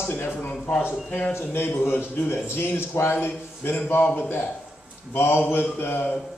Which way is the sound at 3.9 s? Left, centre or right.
Left.